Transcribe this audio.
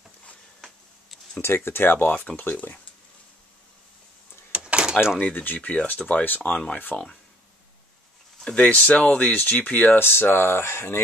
And take the tab off completely. I don't need the GPS device on my phone. They sell these GPS